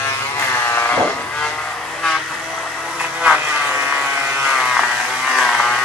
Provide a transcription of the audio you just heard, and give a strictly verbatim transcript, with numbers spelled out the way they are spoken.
(no speech)